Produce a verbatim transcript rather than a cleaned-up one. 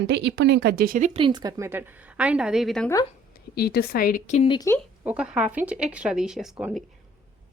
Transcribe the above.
అంటే ఇప్పుడు నేను కట్ చేసేది prince cut method. And అదేవిధంగా ఇటు సైడ్ కిందికి ఒక half inch extra తీసేసుకోండి.